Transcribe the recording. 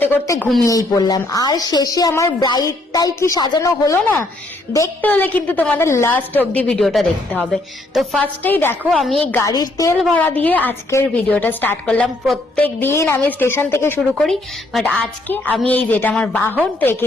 করতে ঘুমিয়েই পড়লাম। আর শেষে আমার ব্রাইডটাই কি সাজানো হলো না, দেখতে হলে কিন্তু তোমাদের লাস্ট অব্দি ভিডিওটা দেখতে হবে। তো ফার্স্টেই দেখো, আমি গাড়ির তেল ভরা দিয়ে আজকের ভিডিওটা স্টার্ট করলাম। প্রত্যেক দিন আমি স্টেশন থেকে শুরু করি, বাট আজকে আমি এই যেটা আমার বাহন, তো একে